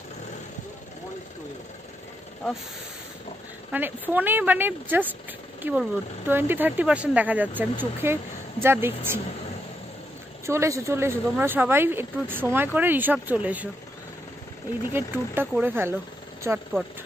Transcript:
মানে ফোনে মানে জাস্ট কি বলবো 20-30% দেখা যাচ্ছে, আমি চোখে যা দেখছি। চলে এসো, চলে এসো তোমরা সবাই, একটু সময় করে ঋষভ চলে এসো, এইদিকে ট্যুরটা করে ফেলো চটপট।